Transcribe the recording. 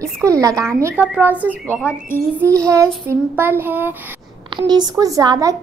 इसको लगाने का प्रोसेस बहुत इजी है, सिंपल है एंड इसको ज़्यादा।